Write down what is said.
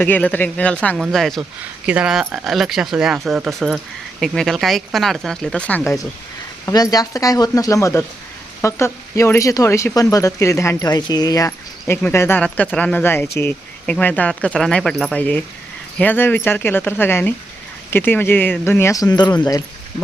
गेलं तर एकमेकाला सांगून जायचो की जरा लक्ष असू द्या, असं तसं. एकमेकाला काही पण अडचण असली तर सांगायचो. आपल्याला जास्त काय होत नसलं मदत, फक्त एवढीशी थोडीशी पण मदत केली, ध्यान ठेवायची या एकमेकाच्या दारात कचरा न जायची, एकमेकाच्या दारात कचरा नाही पडला पाहिजे, ह्या जर विचार केला तर सगळ्यांनी किती म्हणजे दुनिया सुंदर होऊन जाईल.